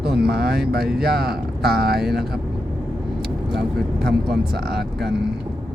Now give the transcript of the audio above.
ต้นไม้ใบหญ้าตายนะครับ เราคือทำความสะอาดกัน